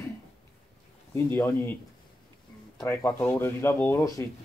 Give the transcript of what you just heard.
Quindi ogni 3-4 ore di lavoro si